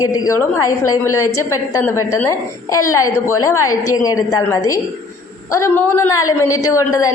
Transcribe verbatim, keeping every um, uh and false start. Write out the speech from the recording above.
കിട്ടിക്കോളും. ഹൈ ഫ്ലെയിമിൽ വെച്ച് പെട്ടെന്ന് പെട്ടെന്ന് എല്ലാം ഇതുപോലെ വഴറ്റി അങ്ങ് എടുത്താൽ മതി. ഒരു മൂന്ന് നാല് മിനിറ്റ് കൊണ്ട് തന്നെ.